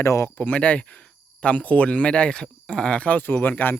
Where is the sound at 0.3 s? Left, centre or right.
Left.